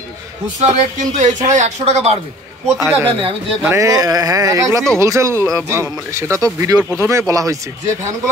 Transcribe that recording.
খুচরা রেট কিন্তু এছাড়াই 100 টাকা বাড়বে প্রতিটা ফ্যানে। আমি যে মানে হ্যাঁ, এগুলা তো হোলসেল, সেটা তো ভিডিওর প্রথমে বলা হয়েছে। যে ফ্যানগুলো।